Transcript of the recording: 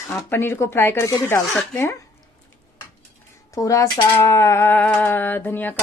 आप पनीर को फ्राई करके भी डाल सकते हैं। थोड़ा सा धनिया का।